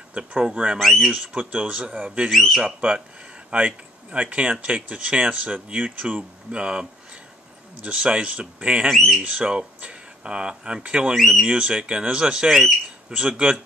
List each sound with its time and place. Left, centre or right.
0.1 s speech: right
0.7 s speech: centre
1.1 s speech: right
2.3 s speech: centre
2.6 s speech: right
8.9 s speech: centre
9.2 s speech: right
11.1 s speech: centre
11.4 s speech: right